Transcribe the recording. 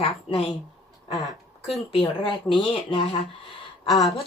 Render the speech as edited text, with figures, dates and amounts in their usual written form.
ใน ครึ่งปีแรกนี้นะคะ เพราะ